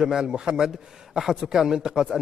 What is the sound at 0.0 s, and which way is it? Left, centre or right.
A man's voice, right.